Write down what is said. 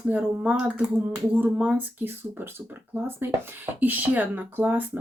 Аромат, гурманський, супер-супер класний. І ще одна класна.